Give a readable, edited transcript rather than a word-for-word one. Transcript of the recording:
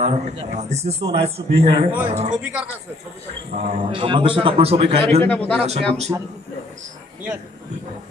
This is so nice to be here. আমাদের সাথে আপনারা সবাই গাইবেন এই আশা করছি।